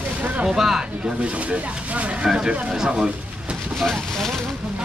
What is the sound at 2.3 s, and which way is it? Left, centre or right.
Speech, centre.